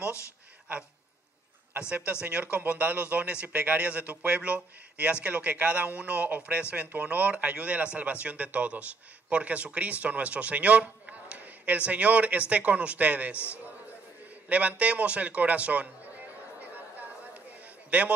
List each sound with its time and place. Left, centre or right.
1.8 s a man's voice: centre
14.5 s a man's voice: centre
17.8 s a man's voice: centre